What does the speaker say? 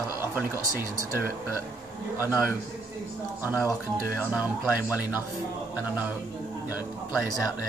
I've only got a season to do it, but I know I can do it. I know I'm playing well enough, and I know, players out there.